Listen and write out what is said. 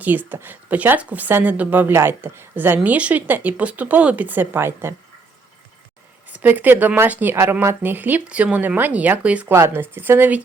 Тіста. Спочатку все не додавайте, замішуйте і поступово підсипайте. Спекти домашній ароматний хліб, в цьому нема ніякої складності. Це навіть